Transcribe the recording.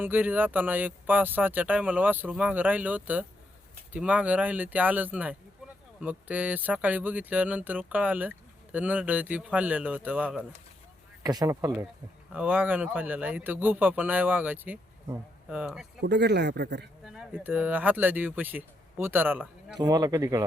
घरी जाताना एक 5-6च्या टायमाला वासरू मागं राहिलं होतं. ते मागं राहिलं, ते आलंच नाही. मग ते सकाळी बघितल्यानंतर कळालं तर नरड ती फाडलेलं होतं वाघानं. कशानं फाडलं होतं? वाघानं फाडलेलं आहे. इथं गुफा पण आहे वाघाची. कुठं घडला हा प्रकार? इथं हातला देवीपाशी उताराला. तुम्हाला कधी कळालं?